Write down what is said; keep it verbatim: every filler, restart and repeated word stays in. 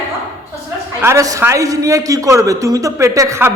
দেখো শসাটার সাইজ। আরে সাইজ নিয়ে কি করবে, তুমি তো পেটে খাবে।